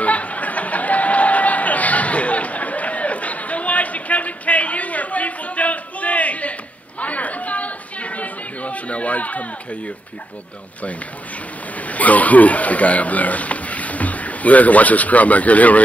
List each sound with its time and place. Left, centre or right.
0.0 s a sound: left
7.0 s chatter: left
11.8 s speech: left